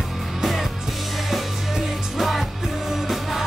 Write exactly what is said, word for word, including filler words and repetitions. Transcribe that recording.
Them teenage kicks right through the night.